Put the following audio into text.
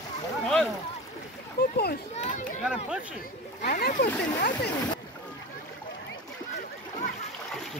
What? Who pushed? You gotta push it. I'm not pushing nothing.